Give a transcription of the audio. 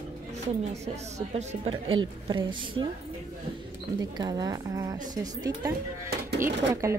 Se me hace súper, súper el precio de cada cestita. Y por acá le